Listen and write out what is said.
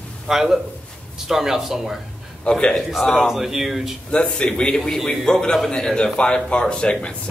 All right, start me off somewhere. Okay. That was a huge. Let's see. We broke it up into 5-part segments.